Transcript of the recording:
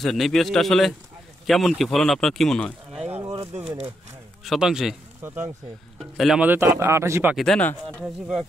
এই পেঁয়াজটা আসলে কেমন কি ফলন আপনার কি মনে হয়? শতাংশে? শতাংশে। তাহলে আমাদের তো 88 পাখি, তাই না? 88 পাখি।